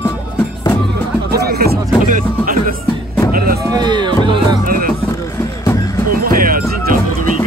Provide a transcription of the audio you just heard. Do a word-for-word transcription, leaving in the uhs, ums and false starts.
ありがとうございます。ありがとうございます。もうもはや神社はどうでもいい。